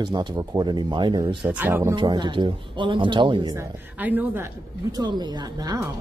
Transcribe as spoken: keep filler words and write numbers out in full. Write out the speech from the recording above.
Is not to record any minors. That's not what I'm trying that. to do. All I'm, I'm telling you, you that. I know that. You told me that now.